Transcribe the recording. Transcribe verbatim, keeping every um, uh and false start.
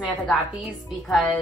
Samantha got these because